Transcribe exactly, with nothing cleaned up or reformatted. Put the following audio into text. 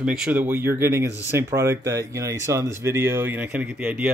To make sure that what you're getting is the same product that, you know, you saw in this video, you know, kind of get the idea.